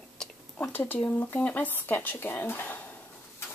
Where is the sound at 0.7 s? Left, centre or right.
Left.